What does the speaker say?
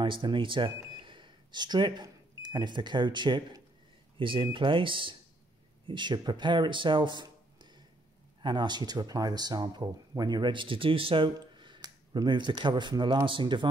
The meter strip, and if the code chip is in place, it should prepare itself and ask you to apply the sample. When you're ready to do so, remove the cover from the lancing device.